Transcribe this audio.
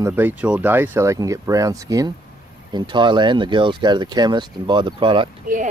The beach all day so they can get brown skin. In Thailand, the girls go to the chemist and buy the product.